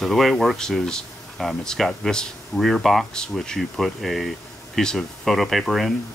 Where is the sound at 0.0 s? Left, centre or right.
Centre.